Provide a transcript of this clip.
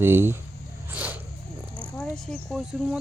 এই। একেবারে সেই কচুর।